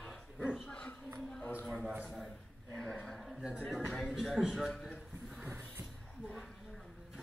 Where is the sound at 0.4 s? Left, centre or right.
Centre.